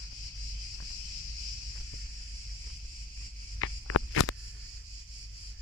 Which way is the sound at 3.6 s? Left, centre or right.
Left.